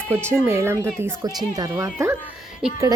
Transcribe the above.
మేళంతో తీసుకొచ్చిన తర్వాత ఇక్కడ.